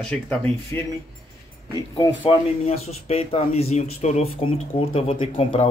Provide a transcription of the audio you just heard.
Achei que tá bem firme. E conforme minha suspeita, a mizinho que estourou ficou muito curta, eu vou ter que comprar